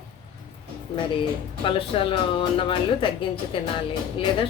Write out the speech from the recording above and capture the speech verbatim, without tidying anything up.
మరి కొలెస్ట్రాల్ ఉన్న వాళ్ళు తగ్గించి తినాలి, లేదా.